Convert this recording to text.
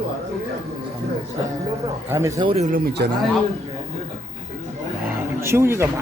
다음에 세월이 흐르면 있잖아. 야, 시훈이가.